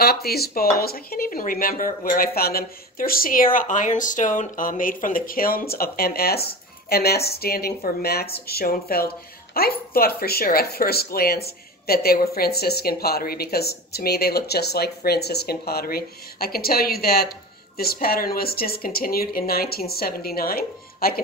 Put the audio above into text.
Up these bowls. I can't even remember where I found them. They're Sierra ironstone made from the kilns of MS. MS standing for Max Schoenfeld. I thought for sure at first glance that they were Franciscan pottery because to me they look just like Franciscan pottery. I can tell you that this pattern was discontinued in 1979. I can